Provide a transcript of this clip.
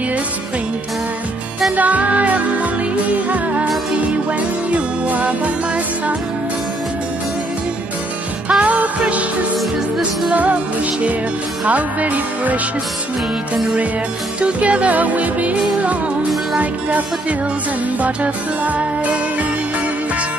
Is springtime, and I am only happy when you are by my side. How precious is this love we share, how very precious, sweet and rare. Together we belong like daffodils and butterflies.